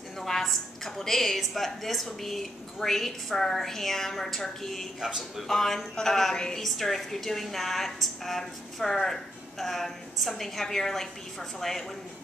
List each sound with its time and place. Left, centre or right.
0.2 s a woman's voice: centre
6.3 s a woman's voice: left
6.6 s a woman's voice: centre